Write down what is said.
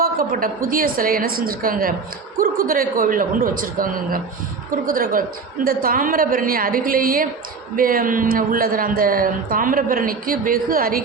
உருவாக்கப்பட்ட புதிய சிலை என்ன செஞ்சுருக்காங்க? குறுக்குத்துறை கோவிலில் கொண்டு வச்சுருக்காங்கங்க. குறுக்குத்துறை கோவில் இந்த தாமிரபரணி அருகிலேயே உள்ளது. அந்த தாமிரபரணிக்கு வெகு.